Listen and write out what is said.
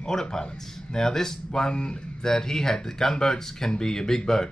Autopilots. Now this one that he had, the gunboats can be a big boat.